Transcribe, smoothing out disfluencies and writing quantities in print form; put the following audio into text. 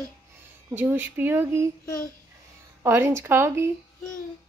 Juice पियोगी? नहीं। Orange खाओगी? नहीं।